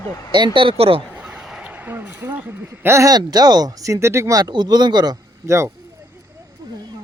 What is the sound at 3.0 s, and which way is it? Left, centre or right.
Speech, right.